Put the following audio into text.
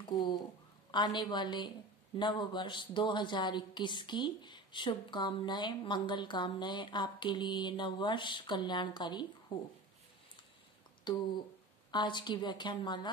को आने वाले नव वर्ष 2021 की शुभकामनाएं, मंगल कामनाएं। आपके लिए ये नव वर्ष कल्याणकारी हो। तो आज की व्याख्यान माला।